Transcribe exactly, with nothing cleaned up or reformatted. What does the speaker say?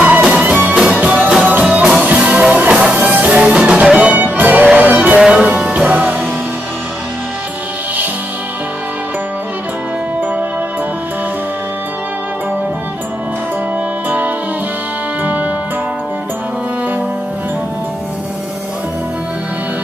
You don't have to say the word.